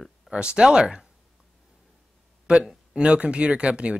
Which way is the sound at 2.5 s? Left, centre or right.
Centre.